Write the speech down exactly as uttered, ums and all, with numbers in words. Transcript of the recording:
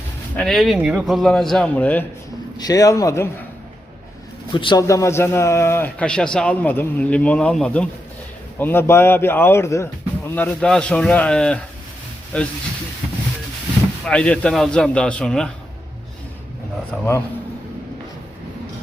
Yani evim gibi kullanacağım burayı. Şey almadım. Kutsal damacana kaşası almadım. Limon almadım. Onlar bayağı bir ağırdı. Onları daha sonra e, öz, ayrıyetten alacağım daha sonra. Bunlar tamam.